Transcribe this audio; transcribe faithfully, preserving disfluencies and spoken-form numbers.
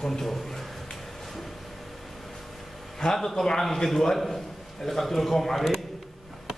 Control. هذا طبعا الجدول اللي قلت لكم عليه.